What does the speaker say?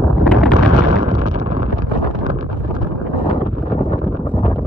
(no speech)